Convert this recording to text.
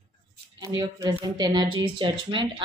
And your present energy is Judgment.